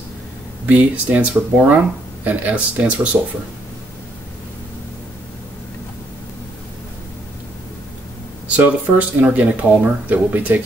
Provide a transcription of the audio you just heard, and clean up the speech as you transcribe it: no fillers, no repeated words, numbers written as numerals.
B stands for boron, and S stands for sulfur. So the first inorganic polymer that we'll be taking